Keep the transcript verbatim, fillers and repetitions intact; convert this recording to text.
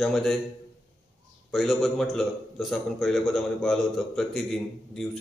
यामध्ये पहिलं पद म्हटलं, जसं आपण पहिल्या पदामध्ये पाहिलं होतं, प्रतिदिन, दिवस.